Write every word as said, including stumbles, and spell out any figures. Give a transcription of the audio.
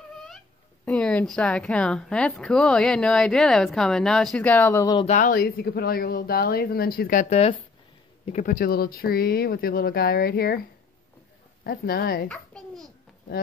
You're in shock, huh? That's cool. You had no idea that was coming. Now she's got all the little dollies. You could put all your little dollies, and then she's got this. You could put your little tree with your little guy right here. That's nice. Open it.